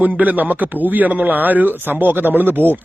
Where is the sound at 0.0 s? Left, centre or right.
Right.